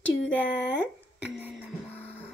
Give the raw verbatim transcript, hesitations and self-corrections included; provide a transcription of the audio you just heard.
Do that, and then the mom.